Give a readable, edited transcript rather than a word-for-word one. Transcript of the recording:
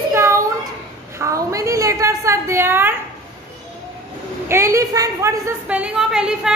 Count how many letters are there. Elephant, what is the spelling of elephant?